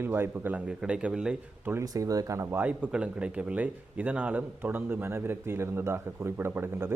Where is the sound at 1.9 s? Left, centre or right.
Right.